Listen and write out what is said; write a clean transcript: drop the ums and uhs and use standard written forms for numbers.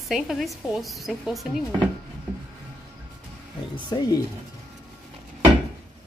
Sem fazer esforço, sem força nenhuma. É isso aí.